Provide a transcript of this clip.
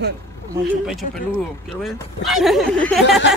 Macho pecho peludo. Quiero ver.